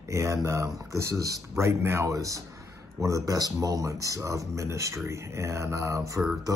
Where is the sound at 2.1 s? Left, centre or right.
Right.